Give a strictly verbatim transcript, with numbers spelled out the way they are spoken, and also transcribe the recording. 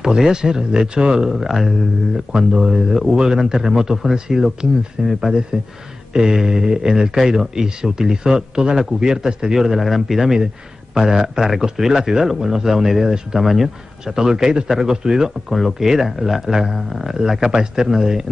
Podría ser. De hecho, al, cuando hubo el gran terremoto, fue en el siglo quince, me parece, eh, en el Cairo, y se utilizó toda la cubierta exterior de la Gran Pirámide para, para reconstruir la ciudad, lo cual nos da una idea de su tamaño. O sea, todo el Cairo está reconstruido con lo que era la, la, la capa externa de,